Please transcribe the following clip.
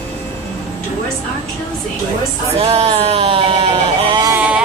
Doors are closing. Doors are closing.